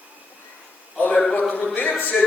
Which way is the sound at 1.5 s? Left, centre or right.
Left.